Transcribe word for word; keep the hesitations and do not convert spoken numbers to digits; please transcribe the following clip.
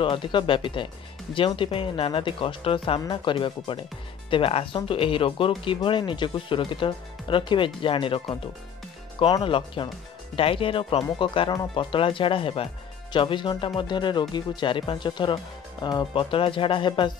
ଅଧିକ ବ୍ୟାପିଥାଏ, ଯେଉଁଥିପାଇଁ ନାନାଦି କଷ୍ଟର ସାମ୍ନା କରିବାକୁ ପଡ଼େ। ତେବେ ଆସନ୍ତୁ ଏହି ରୋଗରୁ କିଭଳି ନିଜକୁ ସୁରକ୍ଷିତ ରଖିବେ ଜାଣି ରଖନ୍ତୁ। କ'ଣ ଲକ୍ଷଣ? ଡାଇରିଆର ପ୍ରମୁଖ କାରଣ ପତଳା ଝାଡ଼ା ହେବା। ଚବିଶ ଘଣ୍ଟା ମଧ୍ୟରେ ରୋଗୀକୁ ଚାରି ପାଞ୍ଚ ଥର ପତଳା ଝାଡ଼ା ହେବା।